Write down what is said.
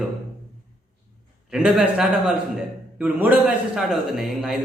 రెండో batch start అవ్వాల్సిందే. ఇప్పుడు మూడో బ్యాచ్ స్టార్ట్ అవుతున్నాయి. ఇంకా 5